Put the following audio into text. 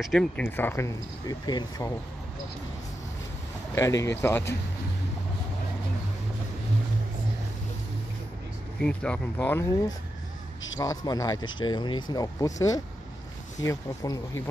Stimmt in Sachen ÖPNV. Ehrlich gesagt. Dinslaken Bahnhof, Straßenbahnhaltestelle. Und hier sind auch Busse. Hier von